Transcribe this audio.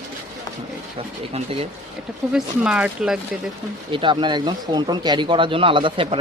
এখান থেকে এটা খুবই স্মার্ট লাগবে দেখুন। এটা আপনার একদম phone tone carry করার জন্য আলাদা সেপারেট।